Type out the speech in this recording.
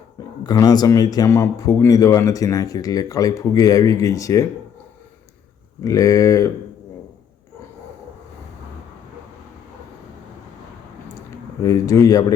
ઘણા સમયથી આમાં ફૂગની દવા નથી નાખી, એટલે કાળી ફૂગે આવી ગઈ છે. એટલે હવે જોઈએ આપણે.